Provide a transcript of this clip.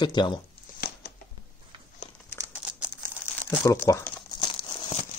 Aspettiamo. Eccolo qua.